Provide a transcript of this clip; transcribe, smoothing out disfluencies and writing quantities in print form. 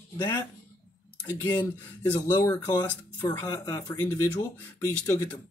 That, again, is a lower cost for individual, but you still get the